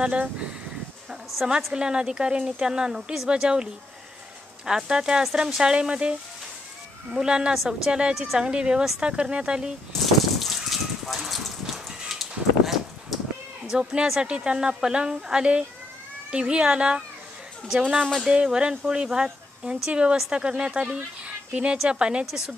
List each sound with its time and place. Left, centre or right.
0.0 s speech: right
1.7 s speech: centre
4.6 s speech: centre
7.2 s speech: centre
7.5 s a woman's voice: centre
8.5 s speech: centre
9.9 s a sound: centre
13.7 s speech: centre
18.2 s speech: centre
21.3 s a sound: right
21.8 s speech: centre